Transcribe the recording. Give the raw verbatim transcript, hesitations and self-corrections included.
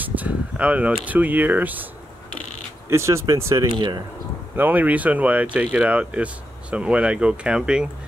I don't know, two years, it's just been sitting here. The only reason why I take it out is some when I go camping.